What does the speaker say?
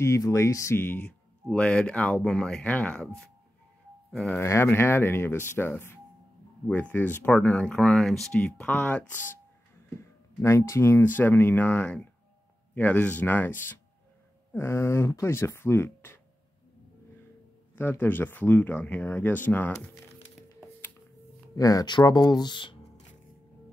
Steve Lacy led album I have. I haven't had any of his stuff with his partner in crime, Steve Potts, 1979. Yeah, this is nice. Who plays a flute? Thought there's a flute on here. I guess not. Yeah, Troubles.